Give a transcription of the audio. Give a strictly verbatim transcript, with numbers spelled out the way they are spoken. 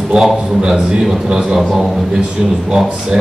Blocos no Brasil, a Queiroz Galvão investiu nos blocos.